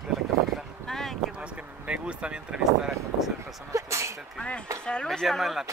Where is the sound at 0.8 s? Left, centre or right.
Centre.